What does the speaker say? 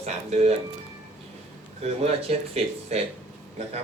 3 เดือน คือเมื่อเช็คสิทธิ์เสร็จนะครับ